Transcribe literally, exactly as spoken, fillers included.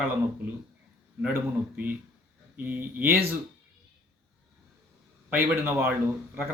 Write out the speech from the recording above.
నొప్పులు, నడుము నొప్పి, ఈ ఏజ్ పైబడిన వాళ్ళు రకరకాల.